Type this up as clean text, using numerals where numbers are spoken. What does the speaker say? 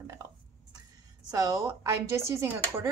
The middle. So I'm just using a quarter.